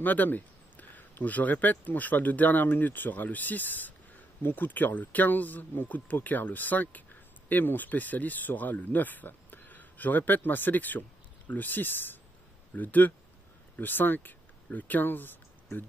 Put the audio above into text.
Madamé. Donc je répète, mon cheval de dernière minute sera le 6, mon coup de cœur le 15, mon coup de poker le 5 et mon spécialiste sera le 9. Je répète ma sélection, le 6, le 2, le 5, le 15, le